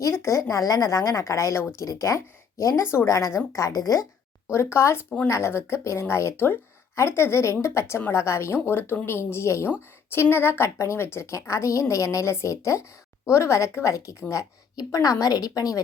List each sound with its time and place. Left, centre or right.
0.0 s a woman's voice: left
4.5 s a woman's voice: left